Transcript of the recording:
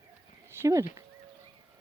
Şımarık.